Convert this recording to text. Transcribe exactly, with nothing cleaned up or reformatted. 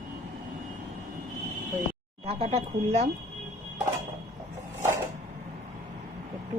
ঢাকাটা খুললাম, একটু।